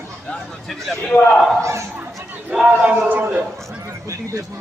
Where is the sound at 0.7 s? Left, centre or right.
Centre.